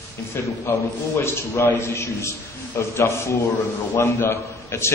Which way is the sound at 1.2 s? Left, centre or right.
Left.